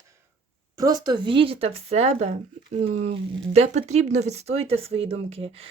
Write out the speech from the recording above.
Просто вірте в себе, де потрібно, відстоюйте свої думки.